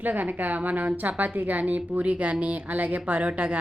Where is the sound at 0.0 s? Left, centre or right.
Right.